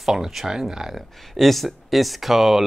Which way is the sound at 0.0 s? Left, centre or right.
Centre.